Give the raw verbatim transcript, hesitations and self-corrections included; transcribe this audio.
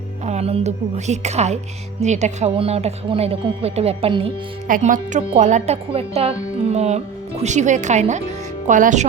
আনন্দপূর্বকই খায়, যে এটা খাবো না ওটা খাবো না এরকম খুব একটা ব্যাপার নেই। একমাত্র কলাটা খুব একটা খুশি হয়ে খায় না। কলার।